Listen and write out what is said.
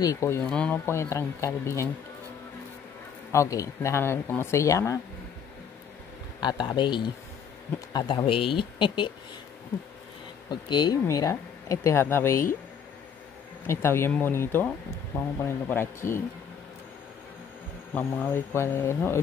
Y uno no puede trancar bien. Ok, déjame ver cómo se llama. Atabey. Atabey. Ok, mira, este es Atabey. Está bien bonito. Vamos a ponerlo por aquí. Vamos a ver cuál es.